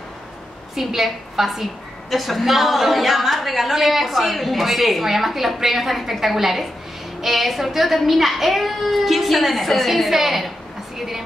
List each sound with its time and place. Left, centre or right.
0.7 s a woman's voice: centre